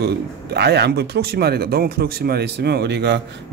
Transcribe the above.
아예 안 보이, proximal에 너무 proximal에 있으면 우리가.